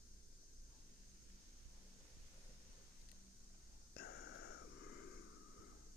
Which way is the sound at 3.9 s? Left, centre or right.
Left.